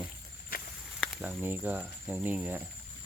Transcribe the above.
หลังนี้ก็ยังนิ่งนะ